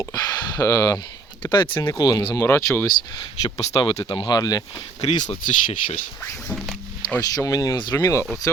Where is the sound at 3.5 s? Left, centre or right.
Left.